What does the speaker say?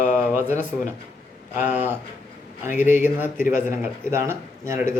വചനസൂനം, അനുഗ്രഹിക്കുന്ന തിരുവചനങ്ങൾ, ഇതാണ് ഞാൻ എടുക്കുന്നത്.